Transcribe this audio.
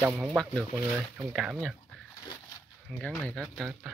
Trong không bắt được mọi người, thông cảm nha. Con rắn này có.